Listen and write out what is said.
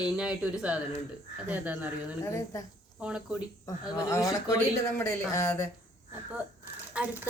മെയിനായിട്ടൊരു സാധനമുണ്ട്, അതേതാണെന്നറിയോ നിനക്ക്? ഓണക്കോടി. അതുപോലെ ഓണക്കോടി ഉണ്ട് നമ്മുടെ കയ്യില്. അതെ. അപ്പൊ അടുത്ത.